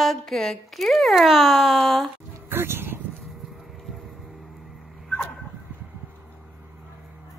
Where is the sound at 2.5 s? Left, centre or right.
Right.